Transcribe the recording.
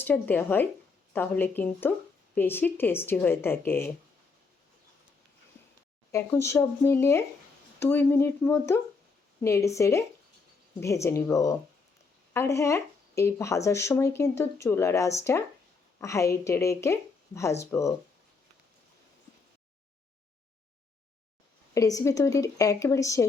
দেওয়া হয় তাহলে কিন্তু বেশি টেস্টি হয়ে থাকে। এখন সব মিলিয়ে 2 মিনিট মতো নেড়ে চেড়ে ভেজে নিব। আর হ্যাঁ, এই ভাজার সময় কিন্তু চুলার আঁচটা হাইটে রেখে ভাজবো। রেসিপি তৈরির একেবারে শেষ।